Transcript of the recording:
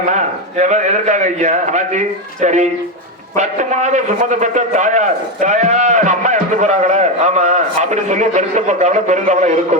எதற்காக ஐயா? அண்ணாச்சி சரி, 10 மாதம் சுமந்து பெற்ற தாயார் தாயார் அம்மா இறந்து போறாங்களே. ஆமா. அப்படி சொல்லி பெருத்த கவலை பெருங்கவலை இருக்கும்.